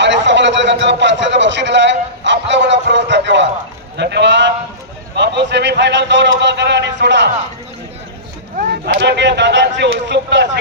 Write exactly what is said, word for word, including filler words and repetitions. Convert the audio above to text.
आणि समालोचकांच्या पाचशेचं बक्षीस दिलं आहे. आपल्या मनापूर्वक धन्यवाद. धन्यवाद बापू. सेमी फायनल दौरा उभा करा आणि सोडा. आदरणीय दादांची उत्सुकता.